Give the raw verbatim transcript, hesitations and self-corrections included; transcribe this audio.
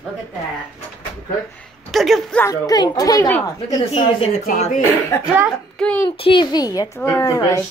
Look at that. Okay. Look at flat screen T V. Look at the size of the T V. Flat screen T V. That's what I like.